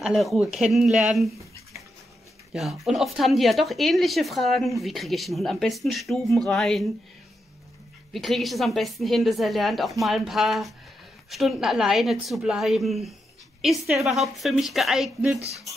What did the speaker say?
Aller Ruhe kennenlernen. Ja, und oft haben die ja doch ähnliche Fragen. Wie kriege ich den Hund am besten stubenrein? Wie kriege ich es am besten hin, dass er lernt, auch mal ein paar Stunden alleine zu bleiben? Ist der überhaupt für mich geeignet?